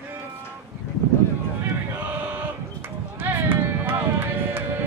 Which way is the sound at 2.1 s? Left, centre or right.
Right.